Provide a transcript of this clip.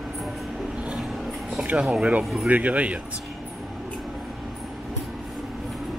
Och här har vi då bryggeriet.